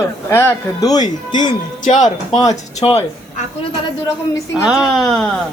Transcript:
1 2 3 4 5 6। এখনো তাহলে দুরকম মিসিং আছে। হ্যাঁ।